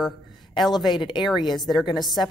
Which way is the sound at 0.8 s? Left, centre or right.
Left.